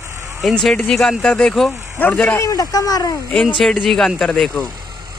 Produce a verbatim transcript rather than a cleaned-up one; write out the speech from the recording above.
इन सेठ जी का अंतर देखो और जरा धक्का मार रहे हैं। इन सेठ जी का अंतर देखो।